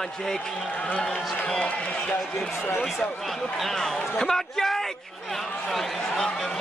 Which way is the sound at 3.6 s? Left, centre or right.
Centre.